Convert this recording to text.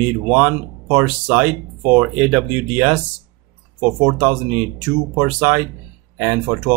Need one per site. For AWDS, for 4000 you need two per site, and for